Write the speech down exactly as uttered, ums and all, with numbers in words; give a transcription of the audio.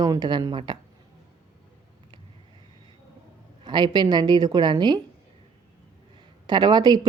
ఉంటుంది అనమాట. అయిపోయిందండి ఇది కూడా. తర్వాత ఇప్పుడు.